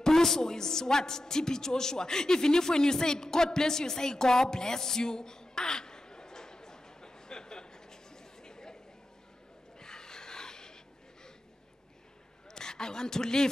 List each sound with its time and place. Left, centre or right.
0.0 s a woman's voice: centre
9.8 s snort: centre
12.4 s a sound: centre